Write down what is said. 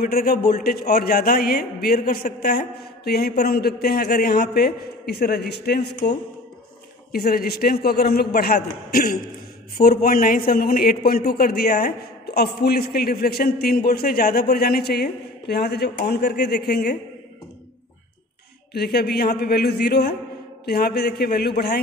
का वोल्टेज और ज़्यादा ये बियर कर सकता है। तो यहीं पर हम देखते हैं अगर यहाँ पे इस रेजिस्टेंस को अगर हम लोग बढ़ा दें, 4.9 से हम लोगों ने 8.2 कर दिया है, तो अब full scale deflection 3 volt से ज़्यादा पर जानी चाहिए। तो यहाँ से जब ऑन करके देखेंगे तो देखिए अभी यहाँ पे वैल्यू 0 है, तो यहाँ पे देखिए वैल्यू बढ़ाएंगे।